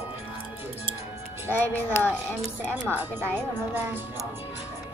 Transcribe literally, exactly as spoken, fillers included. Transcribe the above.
Đây, bây giờ em sẽ mở cái đáy của nó ra.